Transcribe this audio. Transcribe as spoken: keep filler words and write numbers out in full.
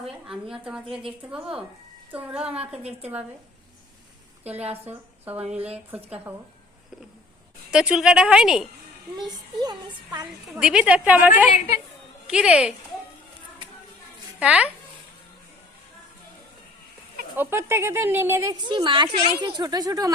আমিও তোমাদেরকে দেখতে পাবো, তোমরাও আমাকে দেখতে পাবে। চলে আসো, সবাই মিলে ফুচকা খাবো। তো চুল কাটা হয়নি? মিষ্টি এনেছি পান্তুয়া। দিবি তো একটা আমাকে? কি রে? হ্যাঁ, ওপর থেকে তো নেমে দেখছি মাছ এনেছে, ছোট ছোট।